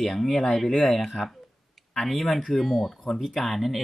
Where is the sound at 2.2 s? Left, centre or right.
Centre.